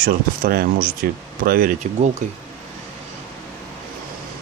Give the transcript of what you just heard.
Еще раз повторяю, можете проверить иголкой.